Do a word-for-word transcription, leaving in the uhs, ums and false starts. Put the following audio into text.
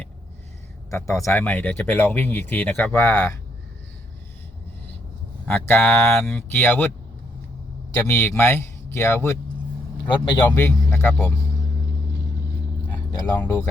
ตัดต่อสายใหม่เดี๋ยวจะไปลองวิ่งอีกทีนะครับว่า อาการเกียร์วืด จะมีอีกไหมเกียร์วืด รถไม่ยอมวิ่งนะครับผม เดี๋ยวลองดูกัน